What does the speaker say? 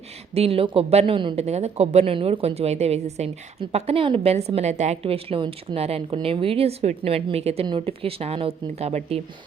దీనిలో కొబ్బరి నూనె ఉంటుంది కదా, కొబ్బరి నూనె కూడా కొంచెం అయితే వేసేసేయండి. అండ్ పక్కనే ఉన్న బెల్ సింబల్ అయితే యాక్టివేషన్లో ఉంచుకున్నారే అనుకోండి, నేను వీడియోస్ పెట్టిన వెంటనే మీకైతే నోటిఫికేషన్ ఆన్ అవుతుంది కాబట్టి.